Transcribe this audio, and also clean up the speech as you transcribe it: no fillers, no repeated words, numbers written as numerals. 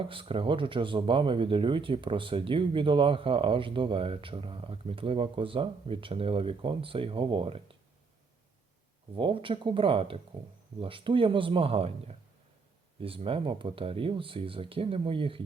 Скрегочучи зубами від люті, просидів бідолаха аж до вечора, а кмітлива коза відчинила віконце й говорить: "Вовчику, братику, влаштуємо змагання. Візьмемо по тарілці і закинемо їх.